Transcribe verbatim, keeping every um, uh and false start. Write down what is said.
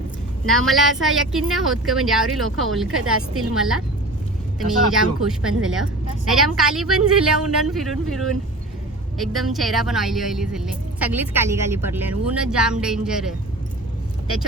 ना. मला असं यकीन नाही होत का म्हणजे आवरी लोक ओळखत असतील मला, तर मी जाम खुश पण झाल्या नाही, जाम काली पण झाल्या उन्हान फिरून फिरून. एकदम चेहरा पण ऑइली ऑइली झाले, सगळीच काली काली पडली आणि ऊनच जाम डेंजर आहे. त्याच्या.